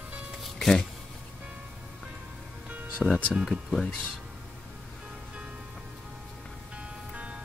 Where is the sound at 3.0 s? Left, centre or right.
Left.